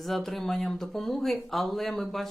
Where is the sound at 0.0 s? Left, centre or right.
Centre.